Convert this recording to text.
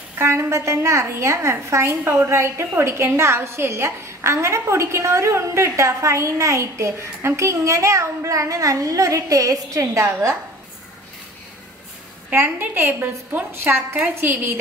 കാണുമ്പോൾ തന്നെ അറിയാം, ഫൈൻ പൗഡറായിട്ട് പൊടിക്കേണ്ട ആവശ്യമില്ല. അങ്ങനെ പൊടിക്കണവരും ഉണ്ട് കേട്ടോ ഫൈനായിട്ട്. നമുക്ക് ഇങ്ങനെ ആവുമ്പോഴാണ് നല്ലൊരു ടേസ്റ്റ് ഉണ്ടാവുക. 2 ടേബിൾ സ്പൂൺ ശർക്കര ചീവി.